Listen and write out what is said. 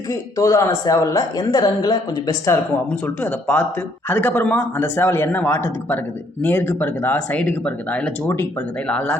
தோதான சேவலில் எந்த ரங்கில் கொஞ்சம் பெஸ்ட்டாக இருக்கும் அப்படின்னு சொல்லிட்டு அதை பார்த்து அதுக்கப்புறமா அந்த சேவல் என்ன வாட்டத்துக்கு பறக்குது, நேருக்கு பறக்குதா, சைடுக்கு பறக்குதா, இல்லை ஜோட்டிக்கு பறக்குதா, இல்லை அழகாக.